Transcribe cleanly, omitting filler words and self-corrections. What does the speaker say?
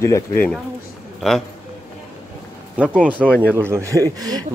Уделять время? А? На каком основании я должен?